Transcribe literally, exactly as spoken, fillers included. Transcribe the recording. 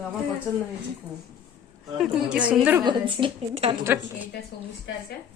আমার পছন্দ হয়েছে খুব। কি সুন্দর বলছিলি। এইটা সবুজটা আছে।